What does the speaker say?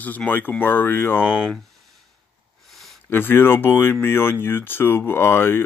This is Michael Murray. If you don't believe me on YouTube, I